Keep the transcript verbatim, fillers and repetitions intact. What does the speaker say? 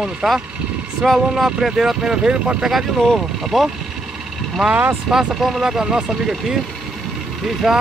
Tá? Se o aluno não aprender a primeira vez, ele pode pegar de novo, tá bom? Mas faça como a nossa amiga aqui e já.